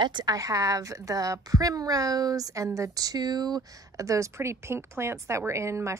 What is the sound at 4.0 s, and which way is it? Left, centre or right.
A woman's voice, right.